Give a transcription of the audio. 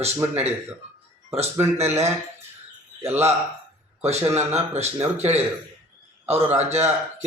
Press meet ನಡೆಯಿತು. Press ಮೀಟ್ನಲ್ಲೇ ಎಲ್ಲ ಕ್ವಶನನ್ನು ಪ್ರಶ್ನೆಯವರು ಕೇಳಿದರು. ಅವರು ರಾಜ್ಯ.